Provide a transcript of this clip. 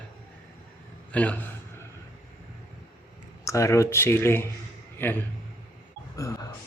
Ano, carrot, sili. Yan.